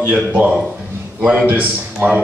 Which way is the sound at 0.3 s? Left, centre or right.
Right.